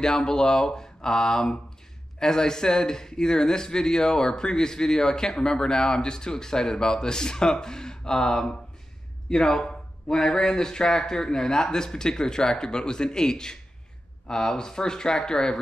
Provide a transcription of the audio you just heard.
Down below. As I said, either in this video or a previous video, I can't remember now, I'm just too excited about this stuff. You know, when I ran this tractor, no, not this particular tractor, but it was an H. It was the first tractor I ever